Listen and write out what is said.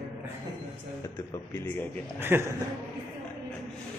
Atu papili kake.